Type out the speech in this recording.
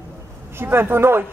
Și pentru noi.